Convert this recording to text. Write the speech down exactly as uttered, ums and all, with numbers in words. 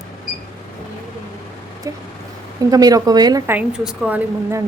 Okay, ఇంకా మీరు ఒకవేళ టైం చూసుకోవాలి ముందే.